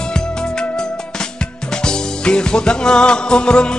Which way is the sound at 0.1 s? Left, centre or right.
Centre.